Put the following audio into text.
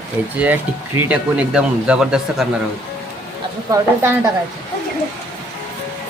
याचे टिकरी टाकून एकदम जबरदस्त करणार आहोत. आपण पावडर दाणे टाकायचे.